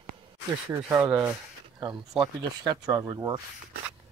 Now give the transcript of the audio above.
This here's how the floppy diskette drive would work.